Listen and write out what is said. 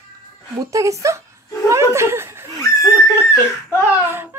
못하겠어?